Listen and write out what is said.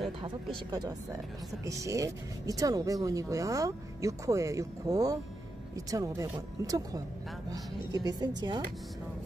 5개씩 가져왔어요. 5개씩 2,500원이고요. 6호예요. 6호. 2,500원. 엄청 커요. 와, 이게 몇 센치야?